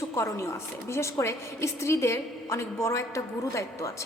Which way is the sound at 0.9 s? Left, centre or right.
Left.